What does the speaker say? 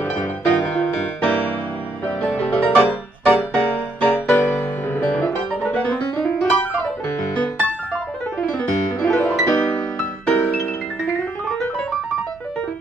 (no speech)